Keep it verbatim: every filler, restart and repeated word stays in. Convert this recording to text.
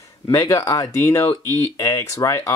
Mega Audino E X right